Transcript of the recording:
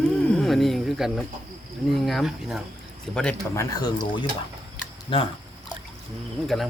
อันนี้คือกันครับ อันนี้งาม พี่น้องสิบ่ได้ประมาณเครื่องโลอยู่บ่เนาะ กำลัง